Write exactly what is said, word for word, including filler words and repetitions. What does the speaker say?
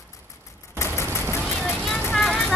우리 울리언 사랑.